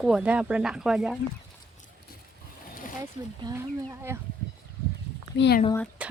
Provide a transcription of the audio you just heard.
બધા આપણે નાખવા જવાનું. ગાઈસ, બધા અમે આવ્યો વેણવા.